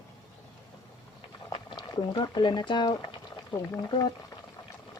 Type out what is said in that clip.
ปรุงรสไปเลยนะเจ้า ผงปรุงรส